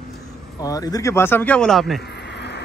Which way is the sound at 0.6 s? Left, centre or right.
Centre.